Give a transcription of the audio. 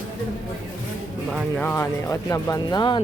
Банани. От на банани.